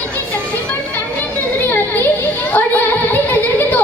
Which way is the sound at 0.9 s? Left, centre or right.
Left.